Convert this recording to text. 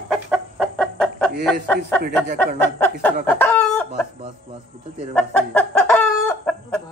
ये इसकी स्पीडें चेक करना किस तरह का। बस बस बस पुत्र, तेरे वास्ते।